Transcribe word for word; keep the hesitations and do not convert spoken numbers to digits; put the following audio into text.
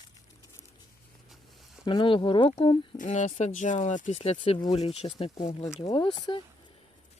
Минулого року саджала після цибулі і чеснику гладіолуси.